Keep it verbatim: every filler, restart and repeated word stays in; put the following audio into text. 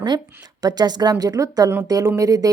આપણે પચાસ ગ્રામ જેટલું તલનું તેલ ઉમેરી દઈએ.